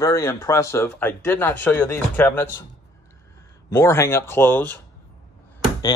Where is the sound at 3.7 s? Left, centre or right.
Centre.